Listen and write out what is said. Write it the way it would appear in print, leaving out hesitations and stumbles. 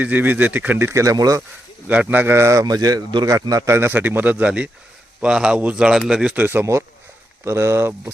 जी वीज आहे ती खंडित केल्यामुळं घटना म्हणजे दुर्घटना टाळण्यासाठी मदत झाली. पहा, हा ऊस जळालेला दिसतोय समोर. तर.